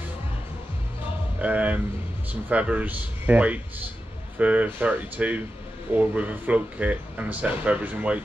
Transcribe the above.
Some feathers, weights for 32, or with a float kit and a set of feathers and weights.